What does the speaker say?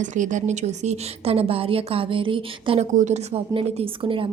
శ్రీధర్ని చూసి తన భార్య కావేరి తన కూతురు స్వప్నని తీసుకుని.